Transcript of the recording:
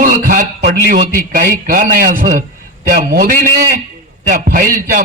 खात पडली होती, काही का नाही असं त्या मोदीने त्या फाईलच्या.